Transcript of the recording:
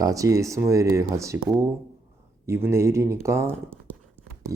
Large small l을 가지고 2분의 1이니까.